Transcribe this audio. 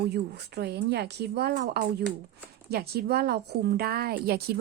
อยู่ Strength อย่าคิดว่าเราเอาอยู่ อย่าคิดว่าเราคุมได้ อย่าคิด